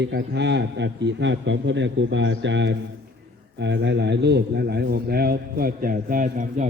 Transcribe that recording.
กธาตุอัฐิธาตุของพ่อแม่ครูบาอาจารย์ หลายๆรูปหลายๆองค์แล้วก็จะได้นำยอด